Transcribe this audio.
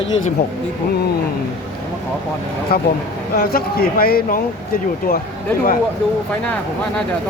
26 26 มาขอปอนด์หนึ่งแล้ว ครับผมสักกี่ไฟต์น้องจะอยู่ตัว เดี๋ยวดูไฟต์หน้าผมว่าน่าจะ